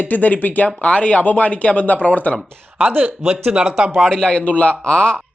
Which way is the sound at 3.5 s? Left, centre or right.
Right.